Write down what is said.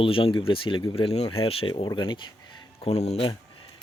Solucan gübresiyle gübreleniyor. Her şey organik konumunda.